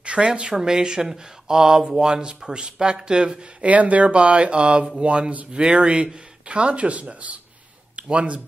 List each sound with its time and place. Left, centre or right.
0.0 s a sound: right
0.3 s speech: right
3.6 s speech: right
7.9 s speech: right